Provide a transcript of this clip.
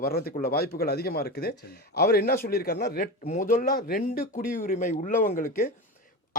வர்றதுக்குள்ள வாய்ப்புகள் அதிகமாக இருக்குது. அவர் என்ன சொல்லியிருக்காருன்னா, முதல்ல 2 குடியுரிமை உள்ளவங்களுக்கு.